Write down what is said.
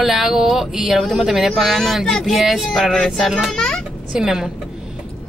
Le hago y al último terminé pagando el UPS para regresarlo. Sí, mi amor.